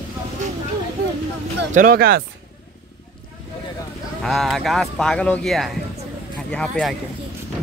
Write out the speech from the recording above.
चलो आकाश। हाँ आकाश पागल हो गया है यहाँ पे आके।